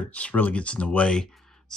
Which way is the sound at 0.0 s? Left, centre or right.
Centre.